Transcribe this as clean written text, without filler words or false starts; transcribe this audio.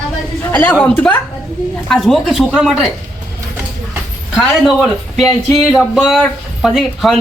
અલ્યા હોમતુભા, આ જુઓ કે છોકરા માટે ખાલી નવો પેન્સિલ, રબર, પછી.